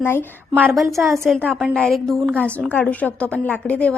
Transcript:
नाही. मार्बलचा असेल तर आपण डायरेक्ट धुवून घासून काढू शकतो, पण लाकडी देवा.